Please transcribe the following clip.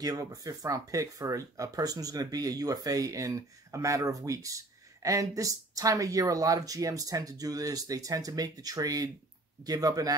Give up a fifth-round pick for a person who's going to be a UFA in a matter of weeks. And this time of year, a lot of GMs tend to do this. They tend to make the trade, give up an